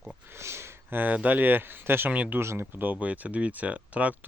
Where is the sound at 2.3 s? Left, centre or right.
Right.